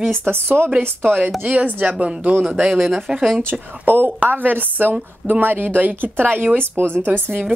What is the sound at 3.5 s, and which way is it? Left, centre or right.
A woman's voice, right.